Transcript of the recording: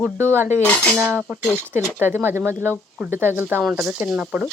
గుడ్డు అంటే వేసిన టేస్ట్ తెలుస్తుంది, మధ్య మధ్యలో గుడ్డు తగులుతూ ఉంటుంది తిన్నప్పుడు.